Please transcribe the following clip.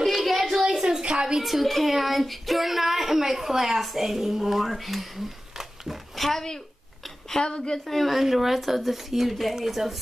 Congratulations, Cobby Toucan. You're not in my class anymore. Have a good time on the rest of the few days of